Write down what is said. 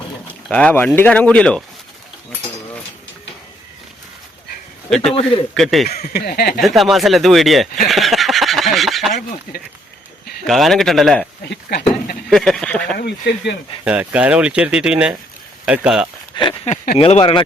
ആ വണ്ടി കനം കൂടിയല്ലോ. കെട്ട് കെട്ട്. ഇത് തമാശല്ല, ഇത് പേടിയേ. കാനം കിട്ടണ്ടല്ലേ? കാനം വിളിച്ചെരുത്തിയിട്ട് പിന്നെ നിങ്ങൾ പറയണ.